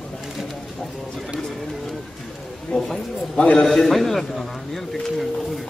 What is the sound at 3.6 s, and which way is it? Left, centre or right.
Speech, centre.